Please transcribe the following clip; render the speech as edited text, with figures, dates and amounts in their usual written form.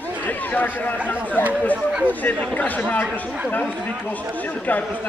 Rick Schakelaar namens de Wiekers, Cedric Kassenmakers namens de Wiekros, Sil Kuipers.